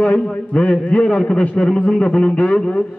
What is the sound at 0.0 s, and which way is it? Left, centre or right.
A man's voice, left.